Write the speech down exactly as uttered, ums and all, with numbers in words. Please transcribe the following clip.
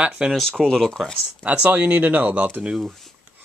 Matte finish, cool little crest. That's all you need to know about the new